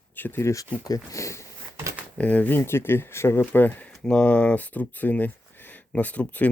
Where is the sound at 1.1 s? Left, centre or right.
Left.